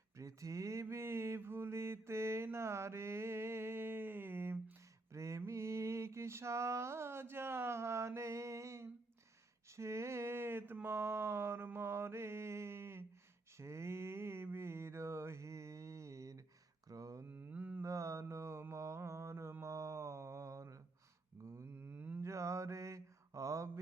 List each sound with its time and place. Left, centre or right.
0.2 s mantra: right
5.1 s mantra: right
5.5 s a sound: right
10.8 s mantra: right
16.9 s a sound: right
17.2 s mantra: right
17.8 s mantra: right
21.6 s a sound: right
22.2 s mantra: right